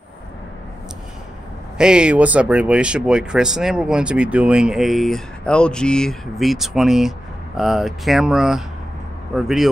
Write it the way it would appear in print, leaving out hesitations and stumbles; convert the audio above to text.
Hey, what's up, everybody? It's your boy Chris, and today we're going to be doing a LG V20 camera or video.